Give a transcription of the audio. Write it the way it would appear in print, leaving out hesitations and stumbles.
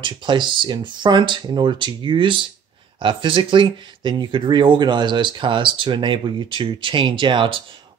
To place in front in order to use physically, then you could reorganize those cards to enable you to change out.